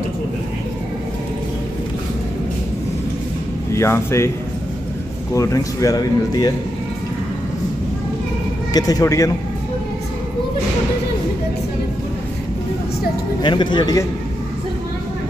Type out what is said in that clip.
यहाँ से cold drinks वगैरह भी मिलती है। कितने छोड़िए इनू? कितने छड़िए?